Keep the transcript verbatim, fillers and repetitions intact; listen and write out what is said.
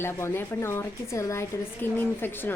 പോകുന്നത്. അപ്പം നോറയ്ക്ക് ചെറുതായിട്ടൊരു സ്കിൻ ഇൻഫെക്ഷൻ.